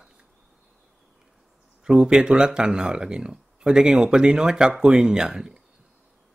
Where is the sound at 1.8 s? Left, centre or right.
Centre.